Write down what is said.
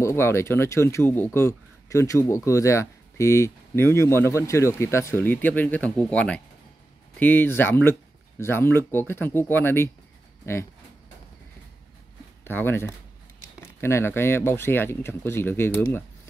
Mỡ vào để cho nó trơn tru bộ cơ, trơn tru bộ cơ ra. Thì nếu như mà nó vẫn chưa được thì ta xử lý tiếp đến cái thằng cu con này. Thì giảm lực của cái thằng cu con này đi. Đây. Tháo cái này ra. Cái này là cái bao xe chứ cũng chẳng có gì là ghê gớm cả.